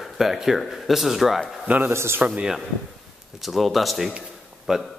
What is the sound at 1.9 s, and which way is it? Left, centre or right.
Speech, right.